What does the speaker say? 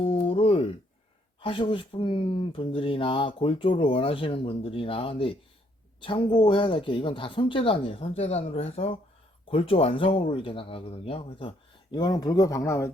하시고 싶은 분들이나 골조를 원하시는 분들이나, 근데 참고해야 될 게 이건 다 손재단이에요. 손재단으로 해서 골조 완성으로 이렇게 나가거든요. 그래서 이거는 불교 박람회.